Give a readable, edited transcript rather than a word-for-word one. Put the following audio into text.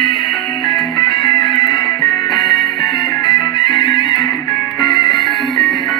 (no speech)